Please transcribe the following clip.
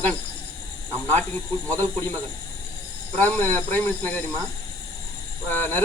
நம் நாட்டின் முதல் குடிமகன் பிரைம் மினிஸ்டர் தெரியுமா?